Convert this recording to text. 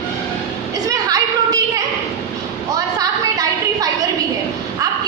इसमें high protein है और साथ में डाइटरी फाइबर भी है। आप।